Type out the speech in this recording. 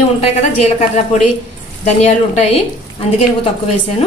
ఉంటాయి కదా, జీలకర్ర పొడి, ధనియాలు ఉంటాయి, అందుకే నేను తక్కువ వేసాను.